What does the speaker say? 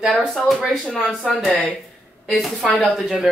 That our celebration on Sunday is to find out the gender.